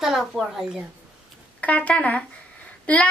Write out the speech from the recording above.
तना पढ़ल जा। काटा ना।